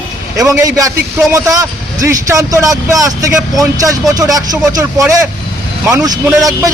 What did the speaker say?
এবং এই ব্যতিক্রমতা দৃষ্টান্ত রাখবে আজ থেকে 50 বছর 100 বছর পরে মানুষ মনে রাখবে।